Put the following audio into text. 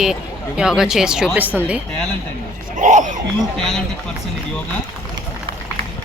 Yoga చేసి చూపిస్తుంది. Talent అండి, pure talented person in yoga.